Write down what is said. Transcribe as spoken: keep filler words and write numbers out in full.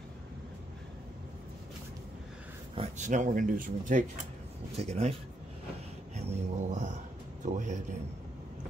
All right, so now what we're gonna do is we're gonna take, we'll take a knife and we will uh, go ahead and